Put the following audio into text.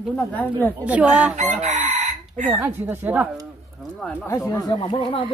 Xyuas.